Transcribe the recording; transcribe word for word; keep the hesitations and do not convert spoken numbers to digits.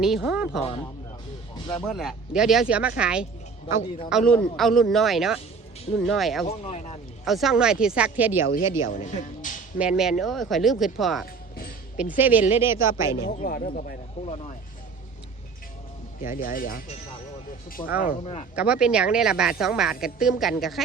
นี่หอมหอม ได้เมื่อแหละ เดี๋ยวเดี๋ยวเสียมาขาย เอาเอารุ่นเอารุ่นน้อยเนาะรุ่นน้อยเอา ห้องน้อยนั่น เอาซ่องน้อยที่ซักเทียเดียวเทียเดียวเนี่ยแมนแมนโอ้ยข่อยลืมคิดพ่อเป็นเซเว่นเลยเด้ต่อไปเนี่ย หกหลอดเด้อต่อไปนะหกหลอดน้อย เดี๋ยวเดี๋ยวเดี๋ยว เอาก็ว่าเป็นอย่างนี้ละบาทสองบาทกันตื้มกันกับ